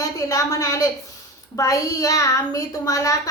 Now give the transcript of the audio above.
तिला म्हणाले, बाई या, आम्ही तुम्हाला.